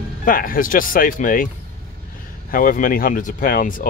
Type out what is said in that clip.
That has just saved me however many hundreds of pounds